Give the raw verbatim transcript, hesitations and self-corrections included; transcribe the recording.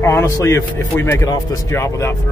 Honestly, if, if we make it off this job without throwing